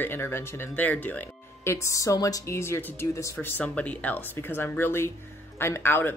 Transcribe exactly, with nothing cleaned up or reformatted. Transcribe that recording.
Intervention in their doing. It's so much easier to do this for somebody else because I'm really, I'm out of